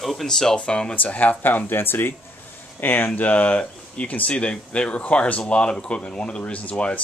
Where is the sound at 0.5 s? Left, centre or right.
Left.